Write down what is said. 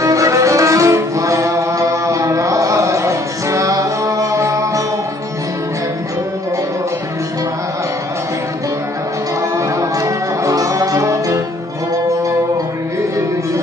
Θάλασσα είναι δυο τρεις μάτια.